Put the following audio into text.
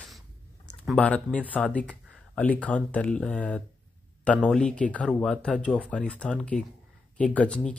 भारत में सादिक अली खान तनोली के घर हुआ था, जो अफगानिस्तान के गजनी।